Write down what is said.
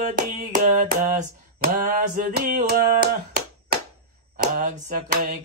Di gatas nga sa diwa. Agsakay.